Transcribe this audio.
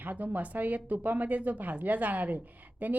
हा जो मसाला या तुपामध्ये जो भाजला जाणार आहे त्याने.